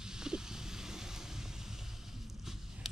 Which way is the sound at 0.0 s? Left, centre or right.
Right.